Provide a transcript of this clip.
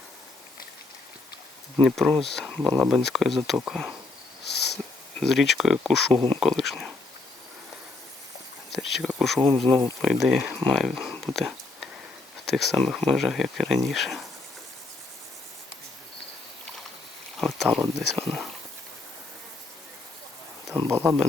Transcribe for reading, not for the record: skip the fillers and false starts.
Дніпро з Балабинською затокою, з річкою Кушугум колишньою. Ця річка Кушугум знову, по ідеї, має бути в тих самих межах, як і раніше. От там от десь вона. Там Балабин.